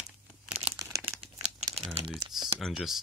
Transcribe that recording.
And just